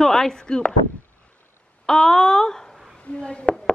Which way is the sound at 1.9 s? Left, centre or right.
Centre.